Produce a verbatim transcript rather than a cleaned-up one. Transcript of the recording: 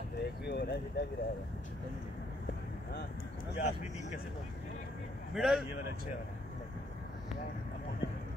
एक भी हो रहा है, सीधा भी रहा है। हाँ ये आखिरी तीन कैसे मिडल ये वाला अच्छे आ रहा है।